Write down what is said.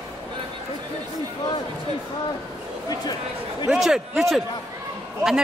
Richard, Richard.